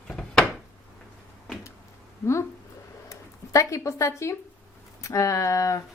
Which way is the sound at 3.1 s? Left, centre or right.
Left.